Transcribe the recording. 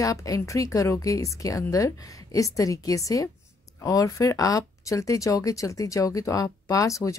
आप एंट्री करोगे इसके अंदर इस तरीके से, और फिर आप चलते जाओगे चलते जाओगे तो आप पास हो।